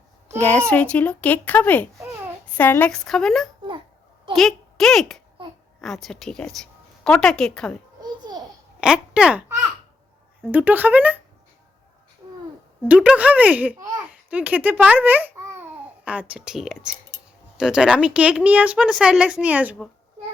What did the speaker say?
Gas হয়েছিল। Cake খাবে? স্যারল্যাক্স খাবে না? কেক কেক আচ্ছা ঠিক আছে। কটা কেক খাবে? একটা? দুটো খাবে না? দুটো খাবে? তুমি খেতে পারবে? আচ্ছা ঠিক আছে। তো তাহলে আমি কেক নিয়ে আসবো না স্যারল্যাক্স নিয়ে আসবো?